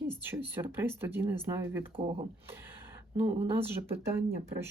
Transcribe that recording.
Сюрприз тоді не знаю від кого. Ну, у нас же питання про